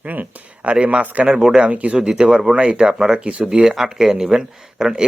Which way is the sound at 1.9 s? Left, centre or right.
Centre.